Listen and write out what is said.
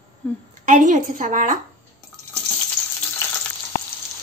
അരിഞ്ഞു വെച്ച സവാള.